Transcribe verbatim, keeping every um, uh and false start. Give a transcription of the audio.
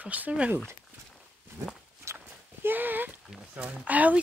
Across the road. Is it? Yeah. Oh,